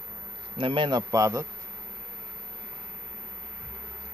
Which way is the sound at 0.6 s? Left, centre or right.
Right.